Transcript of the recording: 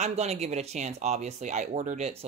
I'm going to give it a chance, obviously. I ordered it, so